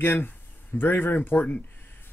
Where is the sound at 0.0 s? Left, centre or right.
Left.